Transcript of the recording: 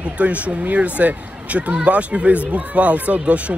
Kuptojnë shumë mirë se që të mbash një Facebook falso do shumë.